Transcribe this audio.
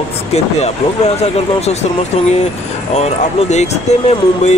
कैसे आप लोग? मैं आशा करता हूँ स्वस्थ और मस्त होंगे। और आप लोग देख सकते हैं मैं मुंबई।